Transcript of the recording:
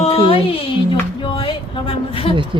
คืน ยหยดย้อยระวังนะคะ